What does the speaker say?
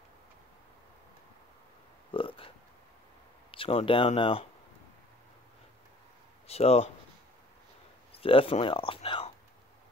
Look, it's going down now. So, it's definitely off now.